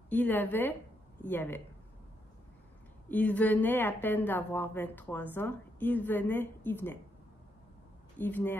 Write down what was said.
Il avait, il y avait. Il venait à peine d'avoir 23 ans. Il venait, il venait. Il venait.